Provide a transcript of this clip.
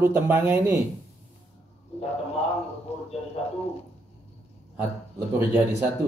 Tembangnya ini. Kita tembang lebur jadi satu. Lebur jadi satu.